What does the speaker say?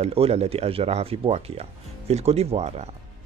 الأولى التي أجراها في بواكيا في الكوديفوار.